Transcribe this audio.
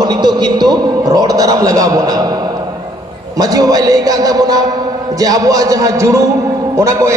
ᱱᱤᱛᱚᱜ ᱠᱤᱱᱛᱩ ᱨᱚᱲ ᱫᱟᱨᱟᱢ ᱞᱟᱜᱟᱣ ᱵᱚᱱᱟ᱾ ᱢᱟᱹᱡᱷᱤ ᱵᱟᱵᱟᱭ ᱞᱟᱹᱭ ᱟᱠᱟᱫ ᱛᱟᱵᱚᱱᱟ ᱡᱮ ᱟᱵᱚᱣᱟᱜ ᱡᱟᱦᱟᱸ ᱡᱩᱲᱩ, ᱚᱱᱟ ᱠᱚ।